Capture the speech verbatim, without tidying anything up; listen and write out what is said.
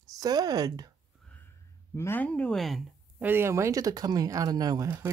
Third, Mandarin. The Rangers are coming out of nowhere. Who